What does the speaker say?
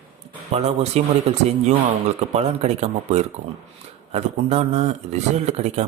பல வசிய முறைகள் செஞ்சும் அவங்களுக்கு பலன் கிடைக்காம போயிருக்கும். அதுக்குண்டான ரிசல்ட் கிடைக்காம.